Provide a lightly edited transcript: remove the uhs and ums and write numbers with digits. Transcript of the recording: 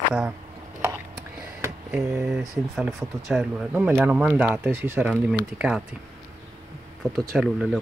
Senza le fotocellule. Non me le hanno mandate, si saranno dimenticati. Fotocellule le ho